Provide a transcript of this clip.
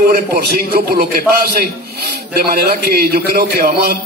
Por 5, por lo que pase, de manera que yo creo que vamos a